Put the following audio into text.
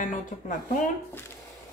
En otro platón.